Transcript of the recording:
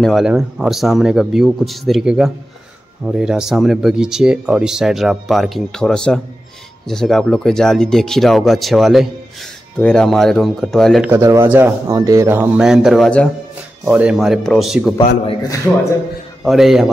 वाले में। और सामने का व्यू कुछ इस तरीके का, और ये रहा सामने बगीचे, और इस साइड रहा पार्किंग थोड़ा सा, जैसे कि आप लोग को जाली देख ही रहा होगा अच्छे वाले। तो ये रहा हमारे रूम का टॉयलेट का दरवाज़ा, और ये रहा मेन दरवाज़ा, और ये हमारे पड़ोसी गोपाल भाई का दरवाज़ा, और ये।